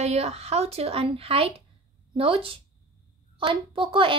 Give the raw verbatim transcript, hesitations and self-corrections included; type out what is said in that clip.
You how to unhide notch on Poco.